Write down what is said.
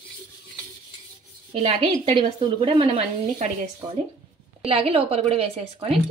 ఇలాగే ఇత్తడి వస్తువులు కూడా మనం అన్నీ కడిగేసుకోవాలి. ఇలాగే లోపల కూడా వేసేసుకొని.